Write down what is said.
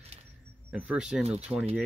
In 1 Samuel 28,